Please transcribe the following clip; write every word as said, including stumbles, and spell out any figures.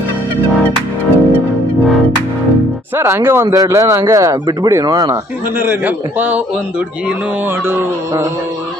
Sir, ಹಂಗೆ ಒಂದೆರಡು line ಹಂಗೆ ಬಿಟ್ಬಿಡಿ, ನೋಡೋಣ. ಯಪ್ಪ, ಒಂದ್ ಹುಡ್ಗಿ ನೋಡು.